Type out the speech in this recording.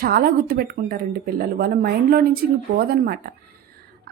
చాలా గుర్తుపెట్టుకుంటారండి పిల్లలు, వాళ్ళ మైండ్లో నుంచి ఇంక పోదనమాట.